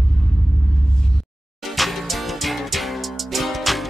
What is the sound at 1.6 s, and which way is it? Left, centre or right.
Music, centre.